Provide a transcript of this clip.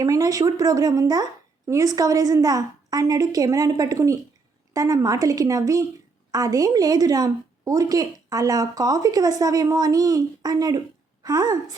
ఏమైనా shoot programme ఉందా? News coverage ఉందా? అన్నాడు కెమెరాను పట్టుకుని. తన మాటలకి నవ్వి, అదేం లేదు రామ్, ఊరికే అలా కాఫీకి వస్తావేమో అని అన్నాడు. హా.